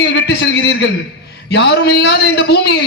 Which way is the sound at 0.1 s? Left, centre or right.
Left.